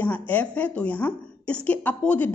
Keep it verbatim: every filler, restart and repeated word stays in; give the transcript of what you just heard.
यहाँ एफ है तो यहाँ इसके अपोजिट।